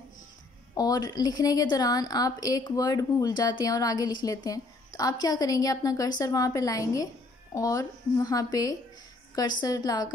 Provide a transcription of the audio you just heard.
और लिखने के दौरान आप एक वर्ड भूल जाते हैं और आगे लिख लेते हैं, तो आप क्या करेंगे, अपना कर्सर वहाँ पे लाएंगे और वहाँ पे कर्सर।